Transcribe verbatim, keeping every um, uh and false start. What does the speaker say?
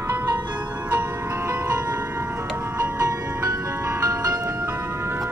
(no speech)